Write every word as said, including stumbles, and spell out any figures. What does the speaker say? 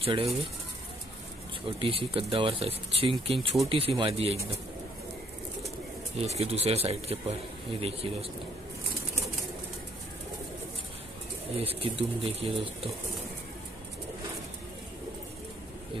चढ़े हुए, छोटी सी कद्दावर साइज चिंकिंग छोटी सी मादी है एकदम। ये इसके दूसरे साइड के पर, ये देखिए दोस्तों, ये इसकी दुम देखिए दोस्तों। ये।